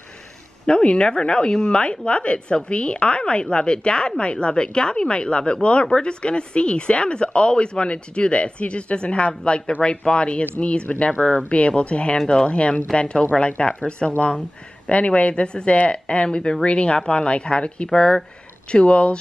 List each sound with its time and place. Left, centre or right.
0.7 s speech: left
1.8 s speech: left
12.9 s speech: left
13.3 s speech: left
13.8 s speech: left
17.9 s speech: left
18.7 s speech: left